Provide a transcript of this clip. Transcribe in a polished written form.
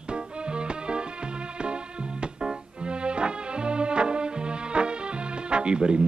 Y